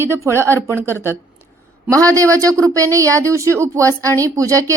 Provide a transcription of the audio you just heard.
फळं अर्पण करतात. महादेवाच्या कृपेने या दिवशी उपवास आणि पूजा.